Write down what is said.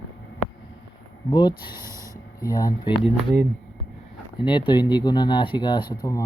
Boots. Yan, pwede na rin. And ito, hindi ko na nasikaso to mga.